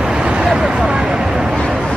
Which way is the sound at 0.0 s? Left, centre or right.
Right.